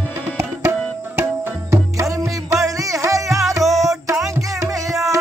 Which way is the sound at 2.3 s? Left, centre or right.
Right.